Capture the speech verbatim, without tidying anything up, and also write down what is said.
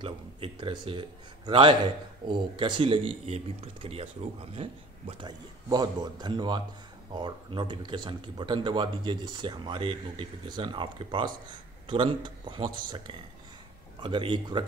मतलब एक तरह से राय है वो कैसी लगी, ये भी प्रतिक्रिया स्वरूप हमें बताइए। बहुत बहुत धन्यवाद। और नोटिफिकेशन की बटन दबा दीजिए जिससे हमारे नोटिफिकेशन आपके पास तुरंत पहुंच सकें। अगर एक वृक्ष।